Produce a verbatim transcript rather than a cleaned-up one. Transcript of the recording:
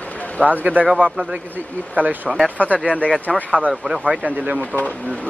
তো আজকে দেখাবো আপনাদের কিছু ঈদ কালেকশন। অ্যাডফাচার ডিজাইন দেখাচ্ছি আমরা সাদার উপরে হোয়াইট অ্যাঞ্জেলের মতো।